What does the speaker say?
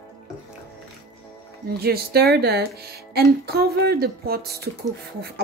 And just stir that and cover the pot to cook for